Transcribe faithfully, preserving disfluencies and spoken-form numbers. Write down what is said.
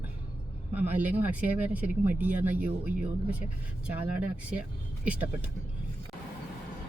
അല്ലെങ്കിൽ അക്ഷയ വരെ ശരിക്കും മടിയാണ്, അയ്യോ അയ്യോ എന്ന്. പക്ഷേ ചാലാട് അക്ഷയ ഇഷ്ടപ്പെട്ടു.